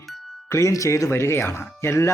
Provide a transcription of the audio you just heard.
Clean ചെയ്തു വരികയാണ്. എല്ലാ